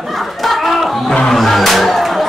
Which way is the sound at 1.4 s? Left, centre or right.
Centre.